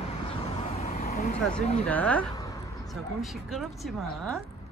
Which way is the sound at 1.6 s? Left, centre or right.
Centre.